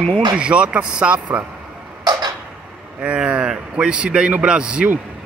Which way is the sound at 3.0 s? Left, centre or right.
Right.